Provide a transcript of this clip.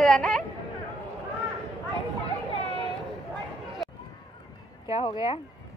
जाना है? क्या हो गया?